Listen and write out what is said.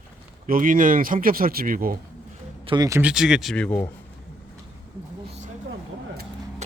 여기는 삼겹살집이고 저긴 김치찌개집이고.